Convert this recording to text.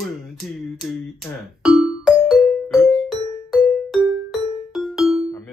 1, 2, 3, and. Oops. I missed.